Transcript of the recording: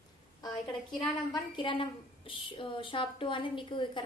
ఇక్కడ కిరాణం 1, కిరాణం షాప్ 2 అనేది మీకు ఇక్కడ.